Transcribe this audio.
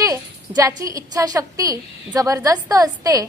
ज्याची इच्छाशक्ती जबरदस्त असते.